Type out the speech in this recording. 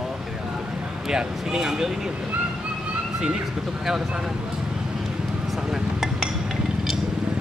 Lihat, sini ngambil ini. Sini bentuk L ke sana. Ke sana.